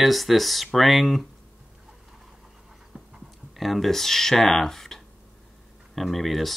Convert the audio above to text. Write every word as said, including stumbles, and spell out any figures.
Is this spring and this shaft, and maybe this.